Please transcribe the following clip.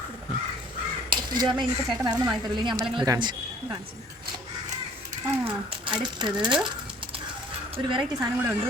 ഇത് കാരണം ഇനിയിപ്പോൾ ചേട്ടൻ വേറെ വാങ്ങി തരില്ല. ഇനി അമ്പലങ്ങളിൽ കാണിച്ചു. കാണിച്ചു. ആ, അടുത്തത് ഒരു വെറൈറ്റി സാധനം കൂടെ ഉണ്ട്.